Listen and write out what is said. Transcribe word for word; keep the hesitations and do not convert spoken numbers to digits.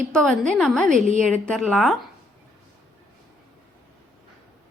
இப்போ வந்து நம்ம வெளியே எடுத்துடலாம்.